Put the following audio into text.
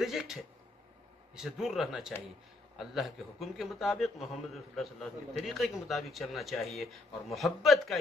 Reject है, इसे दूर रहना चाहिए। अल्लाह के हुक्म के मुताबिक, मोहम्मद रसूलुल्लाह सल्लल्लाहु अलैहि वसल्लम के तरीक़े के मुताबिक चलना चाहिए और मोहब्बत का।